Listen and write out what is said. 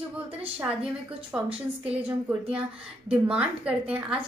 जो बोलते हैं ना शादियों में कुछ फंक्शंस के लिए जो हम कुर्तियाँ डिमांड करते हैं, आज।